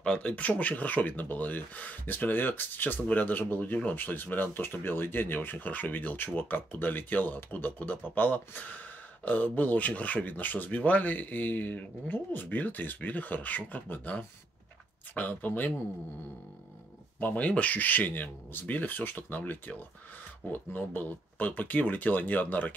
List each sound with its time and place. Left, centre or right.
0.0 s speech: centre
17.2 s speech: left